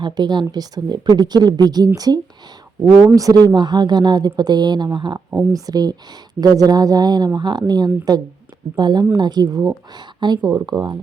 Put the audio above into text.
హ్యాపీగా అనిపిస్తుంది. పిడికిలు బిగించి ఓం శ్రీ మహాగణాధిపతయే నమః, ఓం శ్రీ గజరాజాయ నమః, నీ అంత బలం నాకు ఇవ్వు అని కోరుకోవాలి.